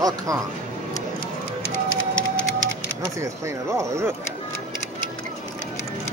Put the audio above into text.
Kong. I don't think it's playing at all, is it?